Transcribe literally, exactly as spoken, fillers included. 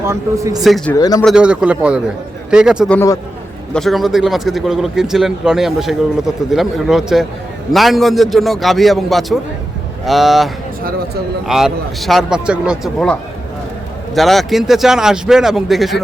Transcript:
One two six six zero, এই নম্বরে যোগাযোগ করলে পাওয়া যাবে। ঠিক আছে, ধন্যবাদ। দর্শক, আমরা দেখলাম আজকে যে গরুগুলো কিনছিলেন রনি, আমরা সেই গরুগুলো তথ্য দিলাম। এগুলো হচ্ছে নারায়ণগঞ্জের জন্য গাভী এবং বাছুর, আহ, ষাঁড় বাচ্চাগুলো। আর ষাঁড় বাচ্চাগুলো হচ্ছে ভোলা। যারা কিনতে চান আসবেন এবং দেখে শুনে।